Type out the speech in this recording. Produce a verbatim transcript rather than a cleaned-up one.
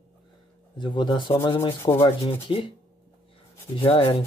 Mas eu vou dar só mais uma escovadinha aqui e já era.